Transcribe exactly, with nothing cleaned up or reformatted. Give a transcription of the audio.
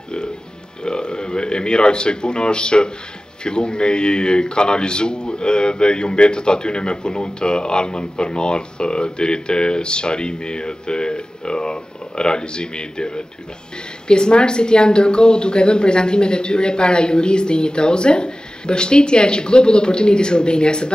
E mira e kësaj pune është që fillum me i kanalizu dhe ju mbetet atyne me punu të ardhmen për me ardhë deri te sqarimi dhe realizimi i ideve tyre. Pjesëmarrësit janë ndërkohë duke dhënë prezantimet e tyre para jurisë dinjitoze. Mbështetja që Global Opportunities Albania së.